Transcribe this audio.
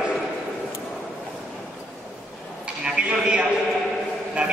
En aquellos días, la